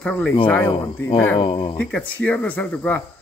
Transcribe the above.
Thar lei Zion tih vel hi ka chhiar nasa lutuk a.